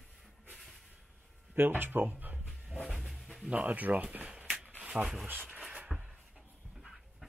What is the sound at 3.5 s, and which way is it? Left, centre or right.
Speech, right.